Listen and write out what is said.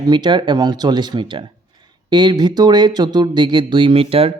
Metre এবং 40 metre. এর ভিতরে চতুর্দিকে 2 মিটার।